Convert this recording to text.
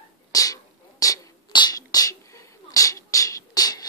T, T, T, T, T, T, T.